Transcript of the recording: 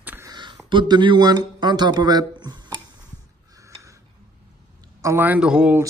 Put the new one on top of it. Align the holes.